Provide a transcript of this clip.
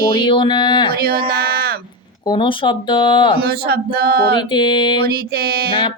করিও না। করিও না। কোনো শব্দ। কোনো শব্দ। করিতে। করিতে। না।